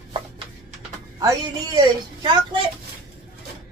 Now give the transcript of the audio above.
All you need is chocolate.